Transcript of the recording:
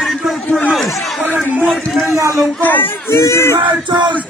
Dookuwo noo, wo le moo ti meŋ ye a loŋ ko, is the right choice.